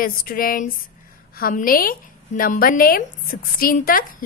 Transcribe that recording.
Students, हमने number name 16 तक।